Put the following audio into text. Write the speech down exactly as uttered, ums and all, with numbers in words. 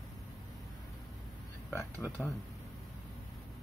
And back to the time.